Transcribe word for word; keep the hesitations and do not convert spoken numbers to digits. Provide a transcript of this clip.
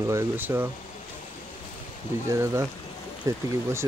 गएको छ। दुईजना त त्यत्तिकै बस्यो।